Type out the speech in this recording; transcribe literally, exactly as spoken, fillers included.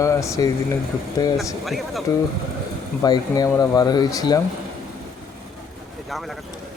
সেই দিনে ঘুরতে গেছি, একটু বাইক নিয়ে আমরা বার হয়েছিলাম।